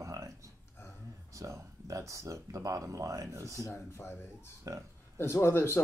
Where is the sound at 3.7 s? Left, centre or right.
Left.